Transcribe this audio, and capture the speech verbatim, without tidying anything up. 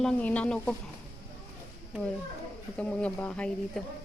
Lang inano ko. Oh, itong mga bahay dito.